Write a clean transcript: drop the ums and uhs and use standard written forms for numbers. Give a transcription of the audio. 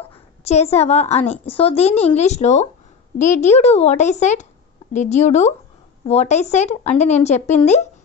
చేసావా అని. సో దీన్ని ఇంగ్లీష్లో did you do what I said, did you do what I said అంటే నేను చెప్పింది.